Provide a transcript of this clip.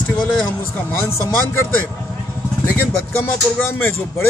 festival है, हम उसका मान सम्मान करते हैं, लेकिन बतुकम्मा प्रोग्राम में जो बड़े